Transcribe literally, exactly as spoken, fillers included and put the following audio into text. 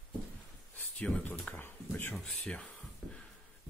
Стены только, причем все.